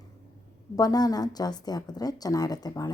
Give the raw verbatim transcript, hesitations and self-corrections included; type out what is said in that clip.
Banana ಜಾಸ್ತಿ ಹಾಕಿದ್ರೆ ಚೆನ್ನಾಗಿರುತ್ತೆ ಬಾಳೆ.